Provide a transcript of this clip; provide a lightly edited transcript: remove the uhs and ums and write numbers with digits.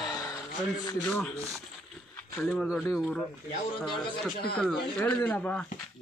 Friends, ಇದು ಹಳ್ಳಿಮರದೊಡ್ಡಿ ಊರು. Spectacle ಹೇಳಿದ್ದೀನಪ್ಪ.